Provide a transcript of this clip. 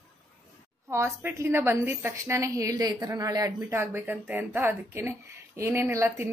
ಹಾಸ್ಪಿಟ್ಲಿಂದ ಬಂದಿದ ತಕ್ಷಣನೇ ಹೇಳಿದೆ ಈ ಥರ ನಾಳೆ ಅಡ್ಮಿಟ್ ಆಗಬೇಕಂತೆ ಅಂತ. ಅದಕ್ಕೇನೆ ಏನೇನೆಲ್ಲ.